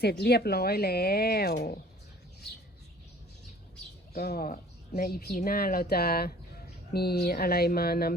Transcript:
เสร็จเรียบร้อยแล้ว ก็ใน EP หน้าเราจะ มีอะไรมานำ